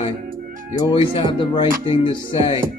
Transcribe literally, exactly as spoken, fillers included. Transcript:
You always have the right thing to say.